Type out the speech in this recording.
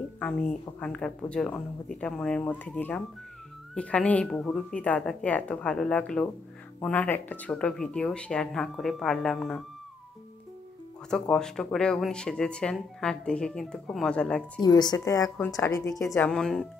আমি ওখানকার পুজোর অনুভূতিটা মনের মধ্যে দিলাম। এখানে এই বহুরূপী দাদাকে এত ভালো লাগলো, ওনার একটা ছোট ভিডিও শেয়ার না করে পারলাম না। কত কষ্ট করে উনি সেজেছেন, আর দেখে কিন্তু খুব মজা লাগছে। ইউএসএতে এখন চারিদিকে যেমন